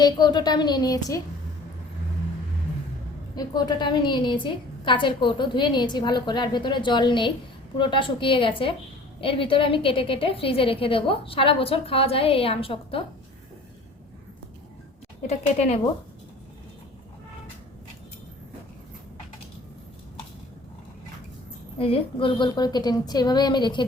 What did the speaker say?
এই কৌটোটা আমি নিয়ে নিয়েছি, এই কৌটোটা আমি নিয়ে নিয়েছি, কাচের কৌটো, ধুয়ে নিয়েছি ভালো করে, আর ভেতরে জল নেই, পুরোটা শুকিয়ে গেছে। এর ভিতরে আমি কেটে কেটে ফ্রিজে রেখে দেবো, সারা বছর খাওয়া যায় এই আমশক্ত। এটা কেটে নেব। এই যে গোল গোল করে কেটে নিচ্ছি, এইভাবেই আমি রেখে।